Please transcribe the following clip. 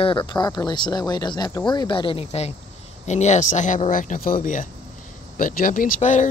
Of it properly so that way it doesn't have to worry about anything. And yes, I have arachnophobia. But jumping spiders?